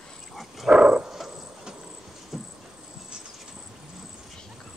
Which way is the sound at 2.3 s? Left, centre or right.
Centre.